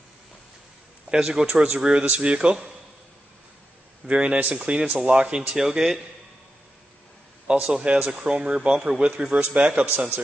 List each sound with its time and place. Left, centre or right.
1.1 s a man's voice: centre
1.5 s speech: right
1.8 s a man's voice: centre
4.1 s speech: right
4.6 s a man's voice: centre
5.6 s a man's voice: centre
7.5 s a man's voice: right
9.4 s speech: right
9.8 s speech: right